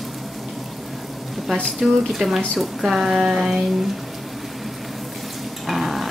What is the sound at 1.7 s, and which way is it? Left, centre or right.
Speech, centre.